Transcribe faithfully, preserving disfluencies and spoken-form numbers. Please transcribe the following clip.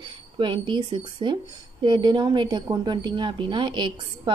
Twenty six. இதை denominator கொண்டு வந்துட்டிங்க அப்படின்னா எக்ஸ்.